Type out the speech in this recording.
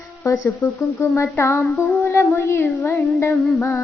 పసుపు కుంకుమ తాంబూలము ఇవ్వండమ్మా.